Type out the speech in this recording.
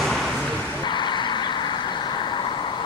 (no speech)